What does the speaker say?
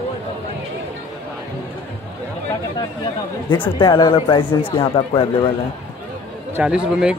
देख सकते हैं अलग अलग प्राइस रेंज के यहाँ पे आपको अवेलेबल है। 40 रुपये में एक।